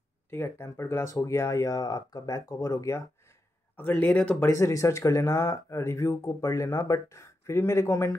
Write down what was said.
ठीक है, tempered glass हो गया या आपका बैक कवर हो गया, अगर ले रहे हो तो बड़े से रिसर्च कर लेना, रिव्यू को पढ़ लेना। बट फिर भी मैं रिकमेंड।